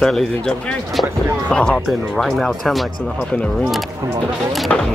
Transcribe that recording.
All right, ladies and gentlemen, I'll hop in right now. 10 likes and I'll hop in the ring.